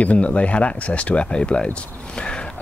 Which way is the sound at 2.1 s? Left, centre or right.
Centre.